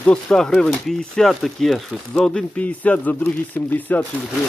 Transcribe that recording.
До 100 гривень, 50 таке щось. За один 50, за другий 76 гривень.